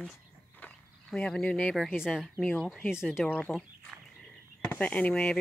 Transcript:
We have a new neighbor. He's a mule. He's adorable. But anyway,